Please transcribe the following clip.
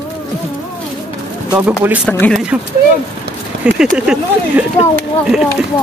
Gago pulis, tangina niyo.